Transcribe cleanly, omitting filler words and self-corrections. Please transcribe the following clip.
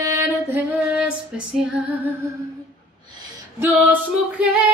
De especial. Dos mujeres.